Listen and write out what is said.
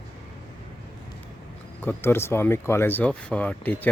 Kothur Swami College of Teacher.